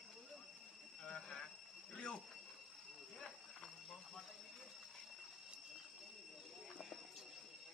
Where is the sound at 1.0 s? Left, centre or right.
Left.